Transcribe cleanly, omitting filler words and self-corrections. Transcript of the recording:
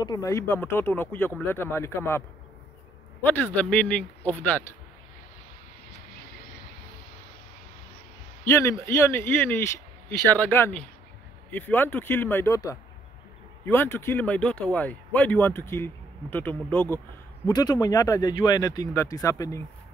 Mtoto unaiba mtoto unakuja kumleta mahali kama hapa. What is the meaning of that? Hiyo ni ishara gani? If you want to kill my daughter, you want to kill my daughter, why? Why do you want to kill mtoto mdogo? Mtoto mwenye hata hajajua anything that is happening.